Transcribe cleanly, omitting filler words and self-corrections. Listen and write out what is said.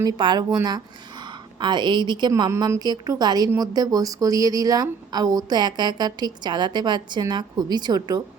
আমি পারবো না। আর এইদিকে মাম্মামকে একটু গাড়ির মধ্যে বস করিয়ে দিলাম, আর ও তো একা একা ঠিক চালাতে পারছে না, খুবই ছোট।